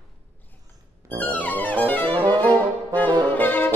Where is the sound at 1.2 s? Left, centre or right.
Left.